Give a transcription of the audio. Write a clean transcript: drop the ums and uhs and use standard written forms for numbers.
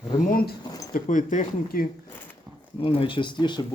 Ремонт такої техніки, ну, найчастіше.